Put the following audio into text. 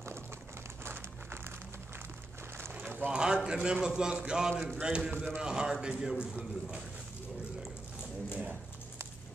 If our heart condemneth us, God is greater than our heart, and he gives us a new heart. Glory to God. Amen.